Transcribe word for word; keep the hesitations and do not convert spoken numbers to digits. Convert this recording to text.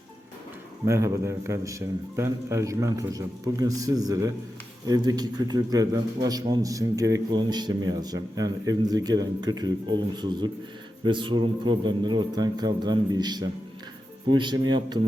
Merhaba değerli kardeşlerim, ben Ercüment Hoca. Bugün sizlere evdeki kötülüklerden ulaşmanız için gerekli olan işlemi yazacağım. Yani evinize gelen kötülük, olumsuzluk ve sorun problemleri ortadan kaldıran bir işlem. Bu işlemi yaptığımız